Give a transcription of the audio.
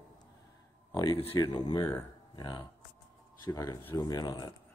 Oh, you can see it in the mirror. Yeah. See if I can zoom in on it.